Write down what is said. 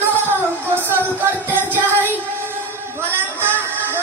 গোসল করতে যাই? বলেন তো।